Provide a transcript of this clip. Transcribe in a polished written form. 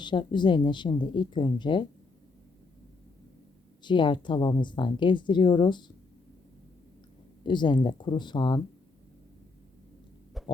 Üzerine şimdi ilk önce ciğer tavamızdan gezdiriyoruz. Üzerinde kuru soğan.